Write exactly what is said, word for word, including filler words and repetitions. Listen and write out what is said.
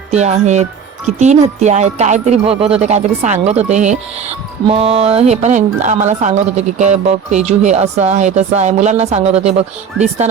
हत्ती आहेत की तीन हत्ती आहेत, काहीतरी बघत होते, काहीतरी सांगत होते हे. मग हे पण ह्यां- आम्हाला सांगत होते की काय बघ तेजू, हे असं आहे, तसं आहे. मुलांना सांगत होते, बघ दिसताना.